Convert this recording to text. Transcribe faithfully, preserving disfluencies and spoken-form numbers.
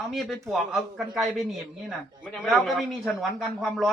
เอามีดไปปอกเอากรรไกรไปหนีบอย่างนี้นะ มันยังไม่ แล้วก็ไม่มีฉนวนกันความร้อน